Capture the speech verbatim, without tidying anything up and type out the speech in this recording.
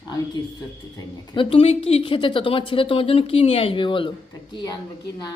আমি কিছু করতে চাই না। না, তুমি কি খেতে চাও? তোমার ছেলে তোমার জন্য কি নিয়ে আসবে বলো? তা কি আনবে কি না।